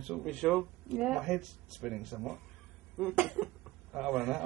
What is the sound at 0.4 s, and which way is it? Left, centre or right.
A man's voice, centre.